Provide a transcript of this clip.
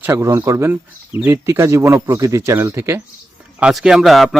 গ্রহণ করবেন মৃত্তিকা জীবন ও প্রকৃতি চ্যানেল থেকে। আজকে আমরা আপনার